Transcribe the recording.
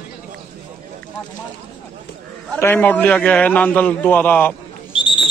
Time out लिया गया है नांदल द्वारा।